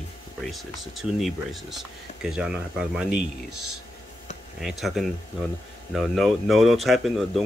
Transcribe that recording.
Braces, the two knee braces, because y'all know how about my knees. I ain't talking no, don't type in, don't.